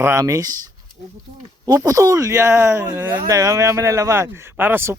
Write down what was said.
Promise? Putol! Yan! Hindi, mamaya mo na laman. Para.